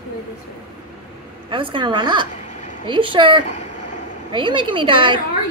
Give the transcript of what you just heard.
I was going to run up. Are you sure? Are you making me die? Where are